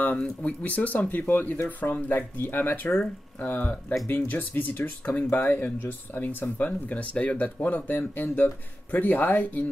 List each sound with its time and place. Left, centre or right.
0.4 s speech: left